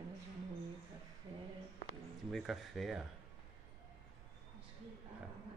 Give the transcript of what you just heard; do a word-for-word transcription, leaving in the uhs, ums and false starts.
De moer café. De moer café, ó.